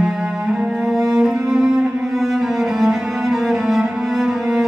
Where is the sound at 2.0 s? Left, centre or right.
Centre.